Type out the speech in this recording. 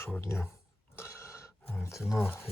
Дня. Ціна.